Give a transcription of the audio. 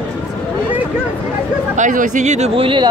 Ah, ils ont essayé de brûler la